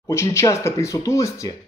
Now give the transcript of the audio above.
Очень часто при сутулости